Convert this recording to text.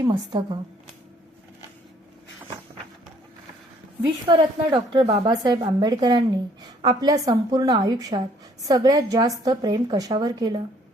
मस्तकं. विश्वरत्न doctor Babasaheb आंबेडकरांनी आपल्या संपूर्ण आयुष्यात सगळ्यात जास्त प्रेम कशावर केलं?